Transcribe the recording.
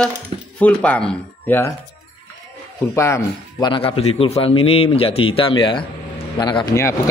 Fuel pump ya. Fuel pump, warna kabel di fuel pump ini menjadi hitam ya. Warna kabelnya.